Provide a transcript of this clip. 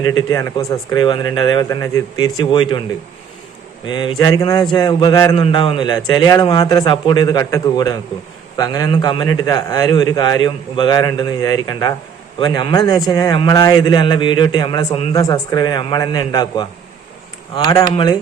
ഇട്ടിട്ട് എനക്കും സബ്സ്ക്രൈബ് വന്നിട്ടുണ്ട്, അതേപോലെ തന്നെ തിരിച്ചു പോയിട്ടുണ്ട്. വിചാരിക്കുന്നത് വെച്ചാൽ ഉപകാരമൊന്നും ഉണ്ടാവുന്നില്ല. ചില ആൾ മാത്രമേ സപ്പോർട്ട് ചെയ്ത് കട്ടക്ക് കൂടെ നിൽക്കൂ. അപ്പം അങ്ങനെയൊന്നും കമന്റ് ഇട്ടിട്ട് ആരും ഒരു കാര്യം ഉപകാരം ഉണ്ടെന്ന് വിചാരിക്കണ്ട. അപ്പം നമ്മളെന്ന് വെച്ച് കഴിഞ്ഞാൽ നമ്മളാ ഇതിൽ നല്ല വീഡിയോ ഇട്ട് നമ്മളെ സ്വന്തം സബ്സ്ക്രൈബ് നമ്മൾ തന്നെ ഉണ്ടാക്കുക. ആടെ നമ്മൾ.